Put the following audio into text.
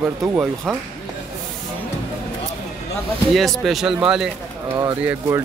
ورته ووایو. ښه، ये स्पेशल माल है और ये गोल्ड।